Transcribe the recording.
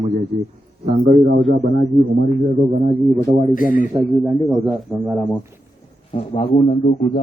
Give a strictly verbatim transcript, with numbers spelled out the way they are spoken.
जयचे. सांगवी गावचा बनाजी, उमारीचा तो गणाजी, बटवाडीचा मेसाजी, लांडेगावचा गंगाराम, वाघू नंदू गुजा.